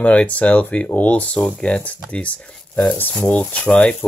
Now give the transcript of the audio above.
Itself, we also get this small tripod.